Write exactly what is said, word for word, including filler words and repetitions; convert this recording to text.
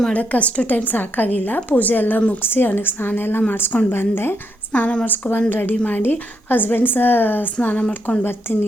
ಮಾಡೋಕ್ಕೆ ಅಷ್ಟು ಟೈಮ್ ಸಾಕಾಗಿಲ್ಲ. ಪೂಜೆ ಎಲ್ಲ ಮುಗಿಸಿ ಅವನಿಗೆ ಸ್ನಾನ ಎಲ್ಲ ಮಾಡಿಸ್ಕೊಂಡು ಬಂದೆ. ಸ್ನಾನ ಮಾಡಿಸ್ಕೊಬಂದು ರೆಡಿ ಮಾಡಿ ಹಸ್ಬೆಂಡ್ ಸಹ ಸ್ನಾನ ಮಾಡ್ಕೊಂಡು ಬರ್ತೀನಿ.